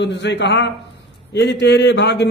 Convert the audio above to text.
से कहा, यदि तेरे भाग्य।